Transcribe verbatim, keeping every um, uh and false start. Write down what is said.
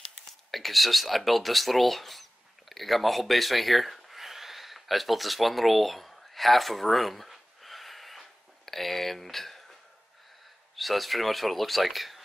I consist. I built this little, I got my whole basement here. I just built this one little half of room, and so that's pretty much what it looks like.